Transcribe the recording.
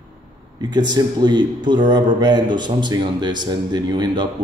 You can simply put a rubber band or something on this and then you end up